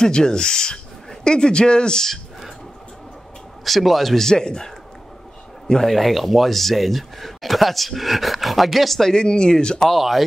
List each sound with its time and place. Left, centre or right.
0.0 s speech: left
3.6 s speech: centre
4.3 s speech: left
5.9 s speech: centre
9.1 s speech: left
9.8 s speech: centre